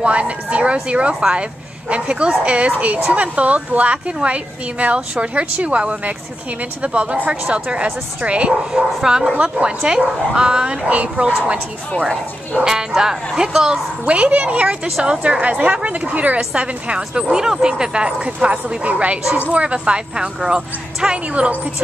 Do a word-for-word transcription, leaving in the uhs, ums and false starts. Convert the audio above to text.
One zero zero five, and Pickles is a two-month-old black and white female short-haired Chihuahua mix who came into the Baldwin Park shelter as a stray from La Puente on April twenty-fourth. And uh, Pickles weighed in here at the shelter, as I have her in the computer, as seven pounds, but we don't think that that could possibly be right. She's more of a five-pound girl, tiny little petite.